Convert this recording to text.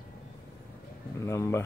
Namba.